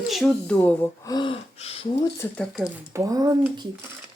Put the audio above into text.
Чудово. А, що це таке в банки?